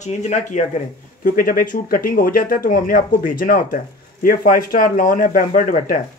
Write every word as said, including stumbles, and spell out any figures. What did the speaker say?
Change ना किया करें, क्योंकि जब एक सूट कटिंग हो जाता है तो हमने आपको भेजना होता है। ये five star lawn है, बैम्बर दुपट्टा है।